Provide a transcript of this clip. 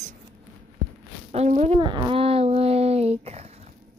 And we're gonna add like